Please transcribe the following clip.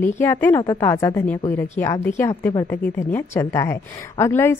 लेके आते हैं ना तो ताज़ा धनिया को ही रखिए। आप देखिए हफ्ते भर तक ये धनिया चलता है। अगला।